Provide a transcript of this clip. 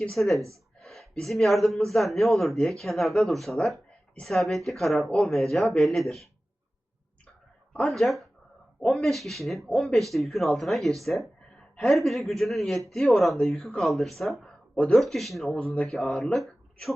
Kimseleriz. Bizim yardımımızdan ne olur diye kenarda dursalar isabetli karar olmayacağı bellidir. Ancak 15 kişinin 15'i de yükün altına girse, her biri gücünün yettiği oranda yükü kaldırsa o 4 kişinin omuzundaki ağırlık çok.